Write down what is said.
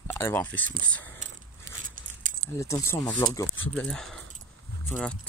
Ja, det var en fiskmås. En liten sommarvlogg också blir det. För att